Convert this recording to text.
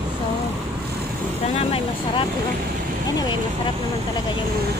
So, sana may masarap, no? Anyway, masarap naman talaga yung mga